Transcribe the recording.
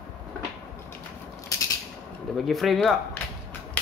Dia bagi frame juga.